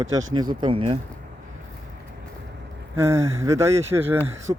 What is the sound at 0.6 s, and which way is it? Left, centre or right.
Speech, right.